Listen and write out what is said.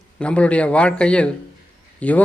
நம்மளுடைய வாழ்க்கையில்.